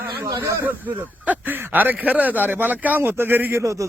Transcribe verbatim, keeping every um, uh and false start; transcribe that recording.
अरे खरंच, अरे मला काम होतं, घरी गेलो होतो.